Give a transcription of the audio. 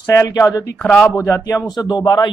Cell क्या हो जाती है, खराब हो जाती है, हम उसे दोबारा।